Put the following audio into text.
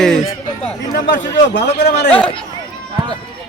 3 নম্বর সুযোগ, ভালো করে মারে।